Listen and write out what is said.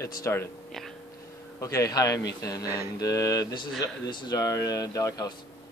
It started. Yeah. Okay, hi, I'm Ethan, and this is our doghouse.